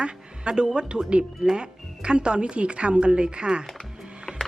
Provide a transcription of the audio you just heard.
มาดูวัตถุดิบและขั้นตอนวิธีทำกันเลยค่ะ